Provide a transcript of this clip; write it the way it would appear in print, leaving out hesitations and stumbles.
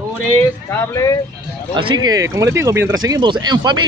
Así que, como les digo, mientras seguimos en familia.